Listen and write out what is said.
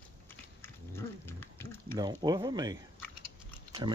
Don't woof at me. Come